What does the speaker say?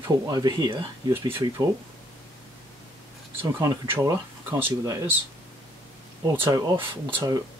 Port over here, USB 3 port. Some kind of controller, I can't see what that is. Auto off, auto